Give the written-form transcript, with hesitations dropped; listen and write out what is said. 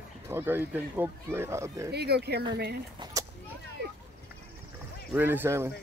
Okay, you can go play out there. Here you go, cameraman. Really, Sammy?